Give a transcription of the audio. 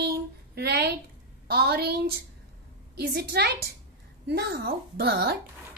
Red, orange. Is it right? Now, but